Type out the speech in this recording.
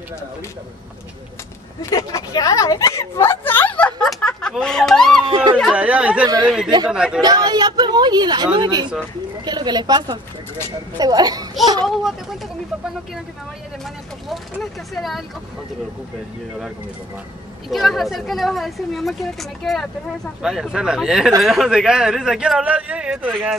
La cara, ¿eh? ¡Uy, ya me hice perder mi instinto natural. Ya, pues, oye, no, ¿qué es lo que les pasa? Igual. Hugo, te cuento que mi papá no quiere que me vaya a Alemania con vos. Tienes que hacer algo. No te preocupes, yo voy a hablar con mi papá. ¿Y qué vas a hacer? ¿Qué le vas a decir? Mi mamá quiere que me quede a pesar de esa. Vaya a hacer la mierda, ya no se cae de risa. Quiero hablar bien y esto se cae.